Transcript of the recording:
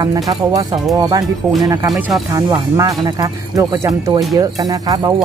นะคะเพราะว่าสวบ้านพี่ปูเนี่ยนะคะ ไม่ชอบทานหวานมากนะคะโรคประจำตัวเยอะกันนะคะเบา